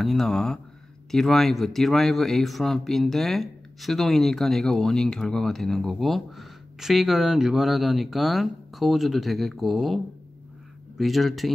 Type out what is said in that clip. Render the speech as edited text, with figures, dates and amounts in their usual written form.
많이 나와. Derive A from B인데 수동이니까 얘가 원인 결과가 되는 거고, trigger는 유발하다니까 cause도 되겠고, result.